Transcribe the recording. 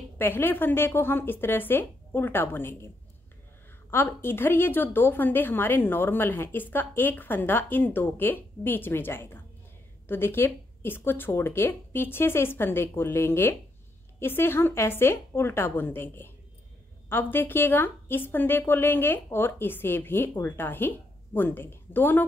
पहले फंदे को हम इस तरह से उल्टा बुनेंगे। अब इधर ये जो दो फंदे हमारे नॉर्मल हैं, इसका एक फंदा इन दो के बीच में जाएगा। तो देखिए इसको छोड़ के पीछे से इस फंदे को लेंगे, इसे हम ऐसे उल्टा बुन देंगे। अब देखिएगा इस फंदे को लेंगे और इसे भी उल्टा ही बुन देंगे। दोनों।